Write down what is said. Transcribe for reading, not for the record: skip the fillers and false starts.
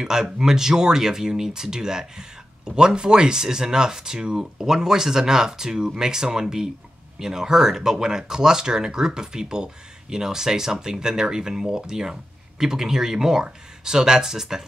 A majority of you need to do that. One voice is enough to make someone be, you know, heard. But when a cluster and a group of people, you know, say something, then they're even more, you know, people can hear you more. So that's just the